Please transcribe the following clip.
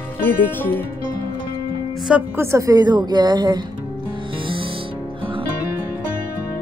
ये देखिए सब कुछ सफ़ेद हो गया है।